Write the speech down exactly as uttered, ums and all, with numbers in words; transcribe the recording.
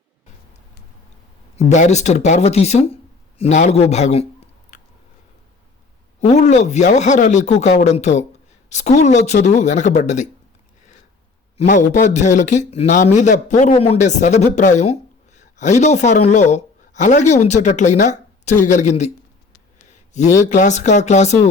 Barrister Parvateesam నాలుగో భాగం. ఊళ్ళో వ్యవహారాలు ఎక్కువ కావడంతో స్కూల్లో చదువు వెనకబడ్డది. మా ఉపాధ్యాయులకి నా మీద పూర్వముండే సదభిప్రాయం ఐదో ఫారంలో అలాగే ఉంచేటట్లయినా చేయగలిగింది. ఏ క్లాసుకా క్లాసు.